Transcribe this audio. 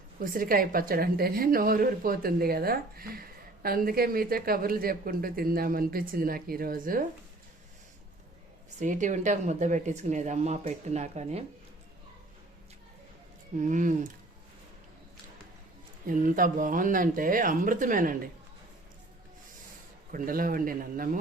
ఉసిరికాయ పచ్చడి అంటేనే నోరూరిపోతుంది కదా, అందుకే మీతో కబుర్లు చెప్పుకుంటూ తిందామనిపించింది నాకు ఈరోజు. స్వీటీ ఉంటే ఒక ముద్ద పెట్టించుకునేది, అమ్మ పెట్టు నాకు అని. ఎంత బాగుందంటే అమృతమేనండి. కుండలో వండిన అన్నము.